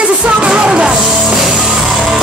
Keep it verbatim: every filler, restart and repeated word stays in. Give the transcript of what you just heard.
Here's a song I wrote about it.